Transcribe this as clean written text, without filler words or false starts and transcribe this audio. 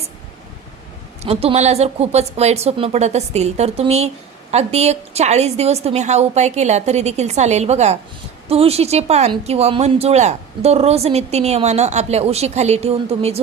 तुम्हाला जर खूपच वाईट स्वप्न पडत असतील तर तुम्ही अगदी एक 40 दिवस तुम्ही हा उपाय केला तरी देखील चालेल. बघा, तुळशीचे पान किंवा मंजुळा दररोज नित्यनियमानं आपल्या उशीखाली ठेवून तुम्ही.